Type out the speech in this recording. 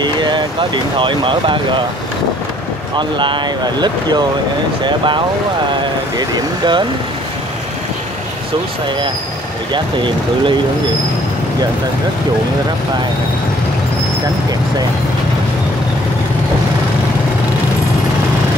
Có điện thoại mở 3G online và click vô sẽ báo địa điểm đến, số xe, rồi giá tiền, cự ly đúng gì. Giờ người ta rất chuộng cái GrabBike này, tránh kẹt xe.